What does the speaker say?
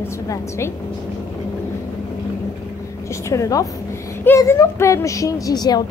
For that, see? Just turn it off. Yeah, they're not bad machines, these.